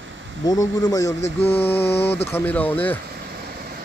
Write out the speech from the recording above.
物車よりね、ぐーっとカメラをね。